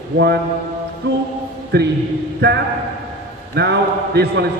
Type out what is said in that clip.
1, 2, 3, tap. Now this one is.